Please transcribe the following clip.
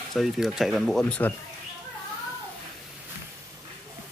Dây thì được chạy toàn bộ âm sườn.